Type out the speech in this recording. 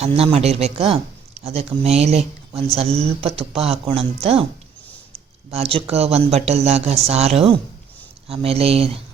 ಅನ್ನ ಮಾಡಿರ್ಬೇಕಾ, ಅದಕ್ಕೆ ಮೇಲೆ ಒಂದು ಸ್ವಲ್ಪ ತುಪ್ಪ ಹಾಕೋಣಂತ. ಬಾಜುಕ ಒಂದು ಬಟ್ಟಲ್ದಾಗ ಸಾರು, ಆಮೇಲೆ.